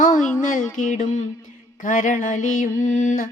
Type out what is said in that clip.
നൽകിടും കരളലിയുന്ന.